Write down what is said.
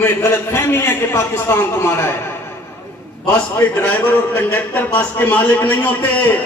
गलत फहमी है कि पाकिस्तान तुम्हारा है। बस के ड्राइवर और कंडक्टर बस के मालिक नहीं होते।